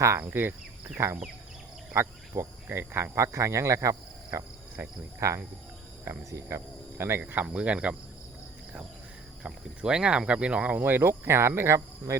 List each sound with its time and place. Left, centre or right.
0.2 s speech: right
0.9 s speech: right
1.9 s cricket: right
4.8 s speech: right
5.2 s cricket: right
7.0 s speech: right
7.4 s cricket: centre
9.4 s speech: centre; by 12.1 s right